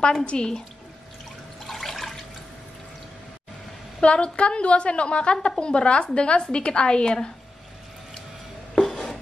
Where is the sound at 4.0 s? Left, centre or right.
Left.